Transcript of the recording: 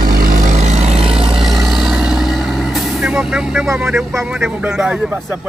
Men mwen mande, ou pa mande pou blan non.